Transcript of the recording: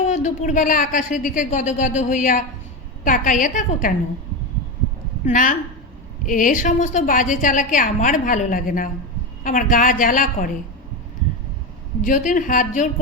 দুপুরবেলা আকাশের দিকে গদগদ হইয়া তাকাইয়া থাকো কেন? না, এ সমস্ত বাজে চালাকি আমার ভালো লাগে না, আমার গা জ্বালা করে। যতীন হাত জোড়।